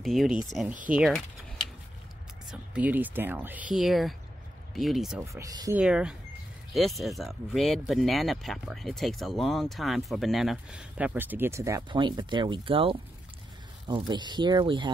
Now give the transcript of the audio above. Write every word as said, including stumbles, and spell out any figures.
Beauties in here. Some beauties down here. Beauties over here. This is a red banana pepper. It takes a long time for banana peppers to get to that point, but there we go. Over here we have